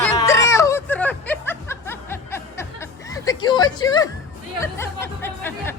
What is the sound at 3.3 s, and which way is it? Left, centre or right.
Speech, centre.